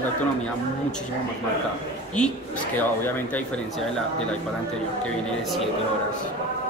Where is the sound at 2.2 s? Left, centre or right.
Centre.